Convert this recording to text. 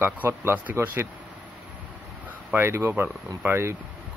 কাষত প্লাষ্টিকৰ চিট পাৰি দিব পাৰি।